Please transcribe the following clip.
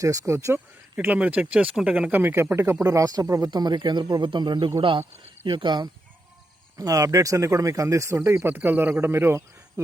చేసుకోవచ్చు. ఇట్లా మీరు చెక్ చేసుకుంటే కనుక మీకు ఎప్పటికప్పుడు రాష్ట్ర ప్రభుత్వం మరియు కేంద్ర ప్రభుత్వం రెండు కూడా ఈ యొక్క అప్డేట్స్ అన్ని కూడా మీకు అందిస్తుంటే ఈ పథకాల ద్వారా కూడా మీరు.